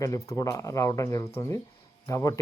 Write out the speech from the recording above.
Lift కూడా రావడం జరుగుతుంది. కాబట్టి.